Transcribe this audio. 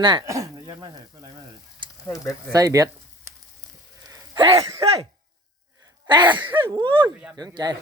น่ะ ละเอียดมาใส่ เพื่ออะไรมาใส่ ใส่เบ็ด ใส่เบ็ด เฮ้ย เฮ้ย เฮ้ย โอ้ย ถึงใจ